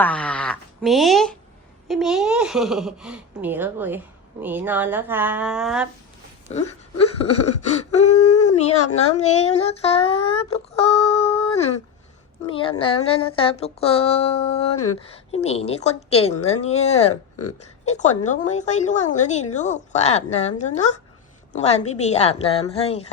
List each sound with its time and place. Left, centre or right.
0.0 s speech: centre
6.5 s a woman's voice: centre
7.9 s a sound: left
9.1 s a woman's voice: centre
12.5 s a sound: centre
15.3 s a woman's voice: centre